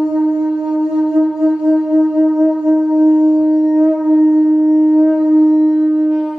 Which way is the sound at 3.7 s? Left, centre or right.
Centre.